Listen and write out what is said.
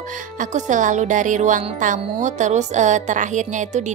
Aku selalu dari ruang tamu, terus terakhirnya itu di